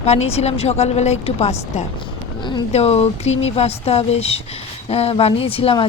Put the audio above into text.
বানিয়েছিলাম সকালবেলা একটু পাস্তা, তো ক্রিমি পাস্তা বেশ বানিয়েছিলাম।